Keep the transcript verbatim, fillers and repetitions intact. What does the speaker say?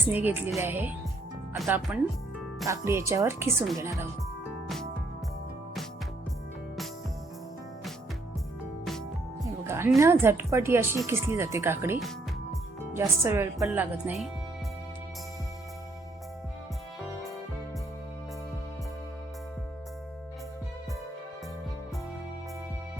घेतलेली आहे. आता आपण काकडी याच्यावर खिसून घेणार आहोत. हे बघा, आणि ना झटपट ही अशी खिसली जाते काकडी, जास्त वेळ पण लागत नाही.